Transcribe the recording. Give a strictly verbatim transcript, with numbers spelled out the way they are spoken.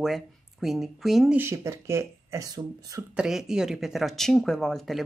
Quindi quindici perché è su, su tre, io ripeterò cinque volte le